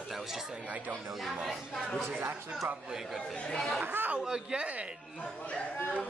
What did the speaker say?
I was just saying I don't know your mom, which is actually probably a good thing. How again?